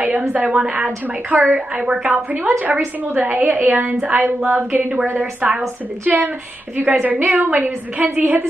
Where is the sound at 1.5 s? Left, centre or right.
Right.